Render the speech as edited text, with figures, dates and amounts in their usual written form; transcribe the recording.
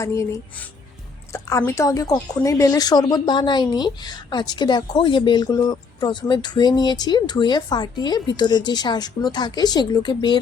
বানিয়ে নিই। তো আমি তো আগে কখনোই বেলের শরবত বানাইনি। আজকে দেখো এই যে বেলগুলো প্রথমে ধুয়ে নিয়েছি, ধুয়ে ফাটিয়ে ভিতরের যে শাঁসগুলো থাকে সেগুলোকে বের